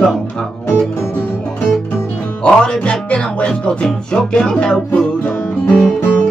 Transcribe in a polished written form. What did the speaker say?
All the jack and West Coast sure can help.